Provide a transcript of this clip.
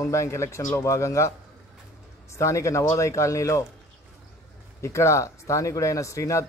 Bank ఎలక్షన్లో భాగంగా స్థానిక నవోదయ కాలనీలో ఇక్కడ స్థానికుడైన శ్రీనాథ్.